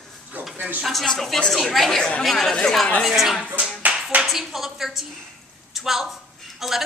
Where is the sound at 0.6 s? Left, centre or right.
Right.